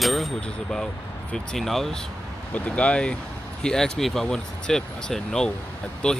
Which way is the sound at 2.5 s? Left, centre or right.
Centre.